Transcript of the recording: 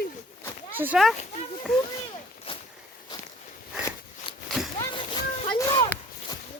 Що? Що?